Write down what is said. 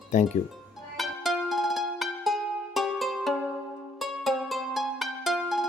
Thank you.